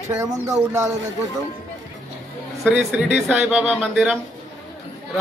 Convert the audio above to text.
క్షేమంగా ఉండాలనే కోసం శ్రీ షిరిడి సాయిబాబా మందిరం.